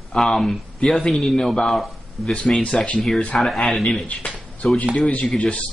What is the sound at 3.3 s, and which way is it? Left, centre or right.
Speech, centre.